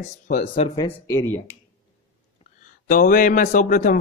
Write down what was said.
Surface area. તો હવે એમાં સૌપ્રથમ